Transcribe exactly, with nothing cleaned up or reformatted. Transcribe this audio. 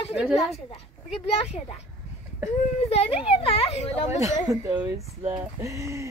بیا شده. بیا شده. زنه. دویسته.